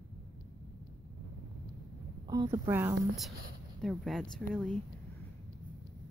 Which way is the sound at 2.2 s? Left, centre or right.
Centre.